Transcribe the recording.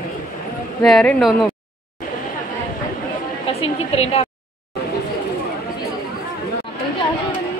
വേറെ ഉണ്ടോന്ന് നോക്കാം. പക്ഷെ എനിക്ക് ഇത്രയും.